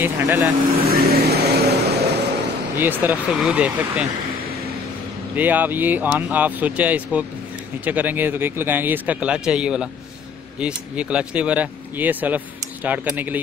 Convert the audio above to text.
ये हैंडल है, ये इस तरफ से व्यू देख सकते हैं। ये आप ये on off switch है, इसको नीचे करेंगे तो क्लिक लगाएंगे। इसका क्लच है ये वाला, ये क्लच लीवर है, ये सेल्फ स्टार्ट करने के लिए।